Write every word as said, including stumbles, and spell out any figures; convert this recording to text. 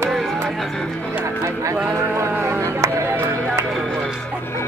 Wow.